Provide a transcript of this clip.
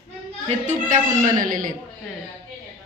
हे तूप टाकून बनवलेले आहेत.